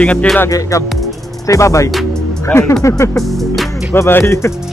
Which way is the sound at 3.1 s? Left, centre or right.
Centre.